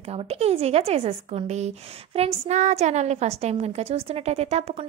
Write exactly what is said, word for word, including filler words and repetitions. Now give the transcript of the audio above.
కాబట్టి ఈజీగా చేసేసుకోండి. ఫ్రెండ్స్, నా ఛానల్ని ఫస్ట్ టైం కనుక చూస్తున్నట్టయితే తప్పకుండా.